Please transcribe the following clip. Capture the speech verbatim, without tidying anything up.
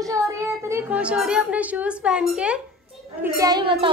खुश हो रही है, इतनी खुश हो रही है अपने शूज पहन के कि क्या ही बताऊं।